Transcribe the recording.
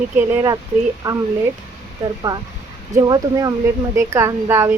मी केले रात्री आमलेट. तर पहा, जेव्हा तुम्ही आमलेटमध्ये कांदा.